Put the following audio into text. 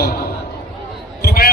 कृपया.